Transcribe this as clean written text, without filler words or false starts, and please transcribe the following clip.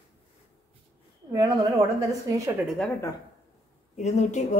വേണമെന്നുണ്ടെങ്കിൽ ഉടൻ തന്നെ സ്ക്രീൻഷോട്ട് എടുക്കുക കേട്ടോ. 200.